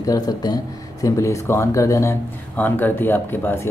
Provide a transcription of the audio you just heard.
कर सकते हैं। सिंपली इसको ऑन कर देना है। ऑन करते ही आपके पास ये।